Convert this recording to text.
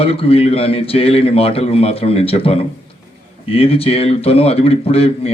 అమలుకు వీలు కానీ చేయలేని మాటలు మాత్రం నేను చెప్పాను. ఏది చేయగలుగుతానో అది కూడా ఇప్పుడే మీ.